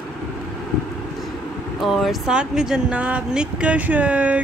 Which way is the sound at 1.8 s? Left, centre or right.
Centre.